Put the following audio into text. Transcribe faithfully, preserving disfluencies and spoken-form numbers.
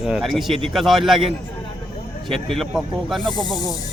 कारण की शेती कसावाच लागेल, शेतकरीला पको का नको पको.